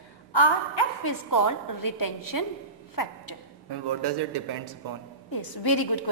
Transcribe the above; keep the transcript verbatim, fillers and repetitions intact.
R F is called retention factor. And what does it depends upon? Yes, very good question.